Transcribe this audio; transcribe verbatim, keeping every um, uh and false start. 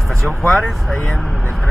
Estación Juárez, ahí en el tren.